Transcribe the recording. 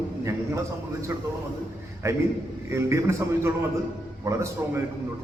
ഞങ്ങളെ സംബന്ധിച്ചിടത്തോളം അത്, I mean LDFനെ സംബന്ധിച്ചിടത്തോളം അത് വളരെ സ്ട്രോങ് ആയിട്ട് മുന്നോട്ട്.